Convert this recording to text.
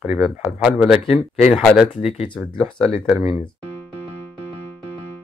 تقريبا بحال بحال، ولكن كاين حالات اللي كيتبدلوا حتى les terminaisons.